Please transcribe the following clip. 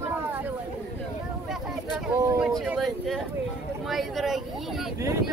Соскучилась, мои дорогие.